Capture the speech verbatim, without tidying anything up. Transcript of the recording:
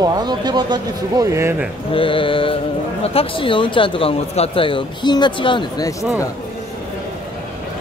あの毛羽先すごいええねん。へえ。まあ、タクシーのうんちゃんとかも使ってたけど、品が違うんですね、質が。うん。